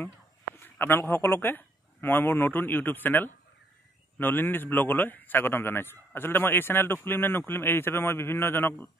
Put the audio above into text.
আপোনালোক সকলোকে মই মোৰ নতুন ইউটিউব চেনেল নলিনীছ ব্লগলৈ স্বাগতম জনাইছোঁ। আচলতে মই এই চেনেলটো খুলিম নে নুখুলিম, এই হিচাপে মই বিভিন্নজনক।